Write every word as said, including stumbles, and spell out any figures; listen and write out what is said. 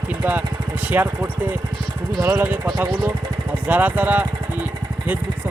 কিংবা শেয়ার করতে খুবই ভালো লাগে কথাগুলো। আর যারা যারা ফেসবুক।